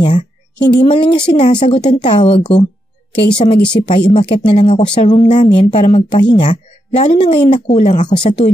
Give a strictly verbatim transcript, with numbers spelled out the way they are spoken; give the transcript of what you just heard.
Niya, hindi man lang niya sinasagot ang tawag ko. Kaysa mag-isip ay umakyat na lang ako sa room namin para magpahinga, lalo na ngayon na kulang ako sa tulog.